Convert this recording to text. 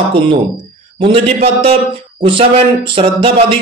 310 കുശവൻ ശ്രദ്ധ.